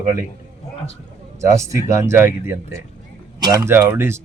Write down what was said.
ತಗೊಳ್ಳಿ, ಜಾಸ್ತಿ ಗಾಂಜಾ ಆಗಿದೆಯಂತೆ. ಗಾಂಜಾ ಅವಳಿ.